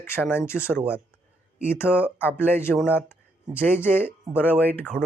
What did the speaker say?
क्षणांची सुरुवात. इथं आपल्या जीवनात जे जे बरं वाईट घडून.